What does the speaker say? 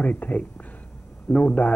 It takes, no doubt.